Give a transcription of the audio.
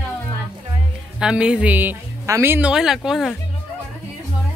A mí sí. A mí no es la cosa.